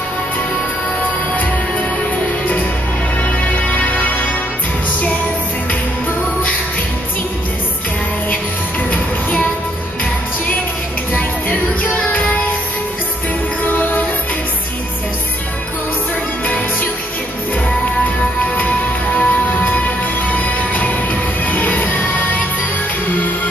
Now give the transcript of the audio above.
Touch every rainbow, painting the sky. Look at the magic, glide through your life. A sprinkle of pixie dust circles the night you can fly. Fly through.